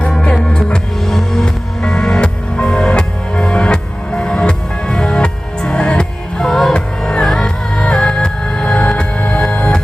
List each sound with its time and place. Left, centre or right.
0.0 s music: left